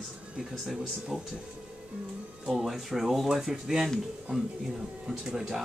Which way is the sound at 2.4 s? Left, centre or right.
Centre.